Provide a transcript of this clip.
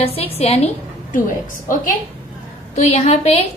6 यानी 2x। Okay, तो यहाँ पे।